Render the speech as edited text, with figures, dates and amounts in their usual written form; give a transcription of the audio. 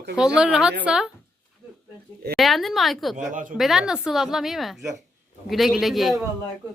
Kolları rahatsa. Beğendin mi Aykut? Beden Vallahi çok güzel. nasıl ablam, iyi mi? Güzel. Güle güle giy. Güzel vallahi.